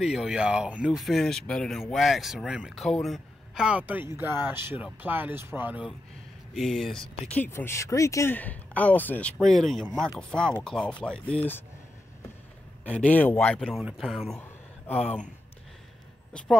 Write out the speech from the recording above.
Video, y'all. New finish, better than wax, ceramic coating. How I think you guys should apply this product is to keep from streaking. I would say spray it in your microfiber cloth like this and then wipe it on the panel. It's probably